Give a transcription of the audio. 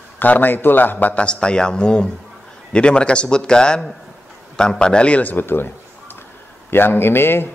Karena itulah batas tayamum. Jadi mereka sebutkan tanpa dalil sebetulnya. Yang ini.